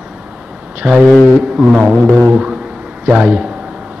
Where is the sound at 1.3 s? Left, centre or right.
Centre.